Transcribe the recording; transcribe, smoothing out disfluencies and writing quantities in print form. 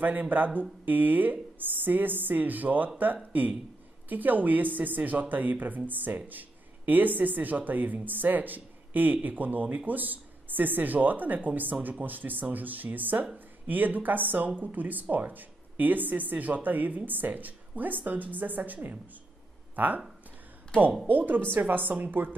Vai lembrar do ECCJE. O que é o ECCJE para 27? ECCJE 27, E, Econômicos, CCJ, né, Comissão de Constituição e Justiça, e Educação, Cultura e Esporte. ECCJE 27. O restante, 17 membros. Tá? Bom, outra observação importante.